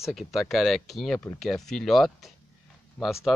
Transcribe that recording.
Que tá carequinha porque é filhote, mas tá